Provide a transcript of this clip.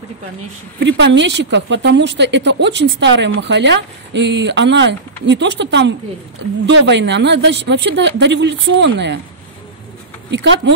При помещиках, потому что это очень старая махалля, и она не то что там до войны, она вообще дореволюционная. И как